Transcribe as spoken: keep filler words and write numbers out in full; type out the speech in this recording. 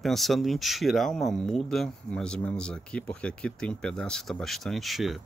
Pensando em tirar uma muda mais ou menos aqui, porque aqui tem um pedaço que está bastante